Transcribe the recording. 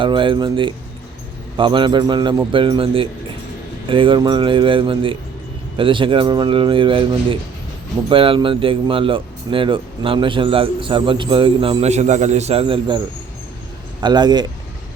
65 మంది, పాపన్నపేట మండలం 38 మంది, రేగోడు మండలంలో 25 మంది, పెద్ద శంకరంపేట మండలంలో 25 మంది, 34 మంది టేకుమాల్లో నేడు నామినేషన్ సర్పంచ్ పదవికి నామినేషన్ దాఖలు చేస్తారని తెలిపారు. అలాగే.